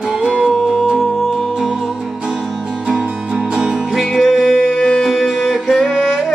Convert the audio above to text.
Oh, yeah.